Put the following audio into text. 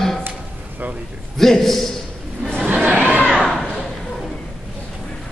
This.